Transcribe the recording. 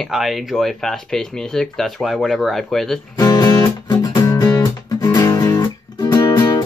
I enjoy fast-paced music. That's why whenever I play this,